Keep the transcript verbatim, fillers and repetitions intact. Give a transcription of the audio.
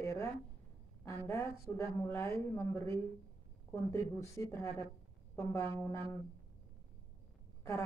Era, Anda sudah mulai memberi kontribusi terhadap pembangunan.